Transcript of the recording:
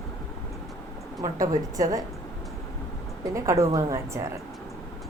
മുട്ട പൊരിച്ചത്, പിന്നെ കടുമാങ്ങ അച്ചാർ.